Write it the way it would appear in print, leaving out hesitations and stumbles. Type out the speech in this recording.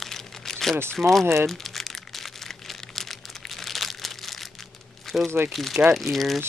He's got a small head. Feels like he's got ears.